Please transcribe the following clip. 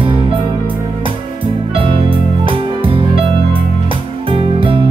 (no speech)